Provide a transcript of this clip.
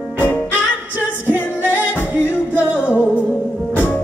I just can't let you go.